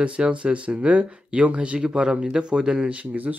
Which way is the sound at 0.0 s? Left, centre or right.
Right.